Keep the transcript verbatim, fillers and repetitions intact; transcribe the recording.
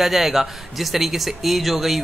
जाएगा। जिस तरीके से एज हो गई।